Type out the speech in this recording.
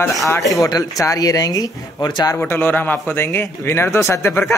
8 की बोतल, 4 ये रहेंगी और 4 बोतल और हम आपको देंगे। विनर तो सत्य प्रकाश।